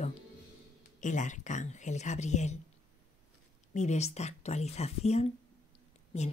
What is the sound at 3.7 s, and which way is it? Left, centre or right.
Speech, left.